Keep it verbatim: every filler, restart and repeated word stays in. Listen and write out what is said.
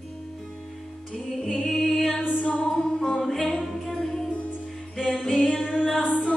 Det är en sång om enkelhet, det lilla.